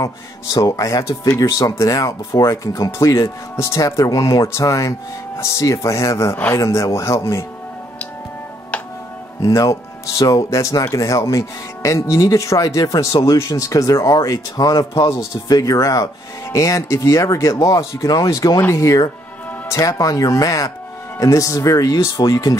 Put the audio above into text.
So I have to figure something out before I can complete it. Let's tap there one more time. Let's see if I have an item that will help me. Nope. So that's not going to help me. And you need to try different solutions because there are a ton of puzzles to figure out. And if you ever get lost, you can always go into here, tap on your map, and this is very useful. You can